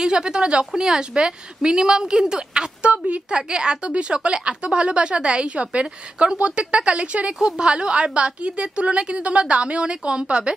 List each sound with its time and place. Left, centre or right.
0.0 s a woman's voice: centre